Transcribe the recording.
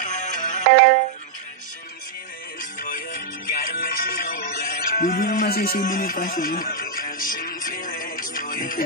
Di naman si Bonifacio na.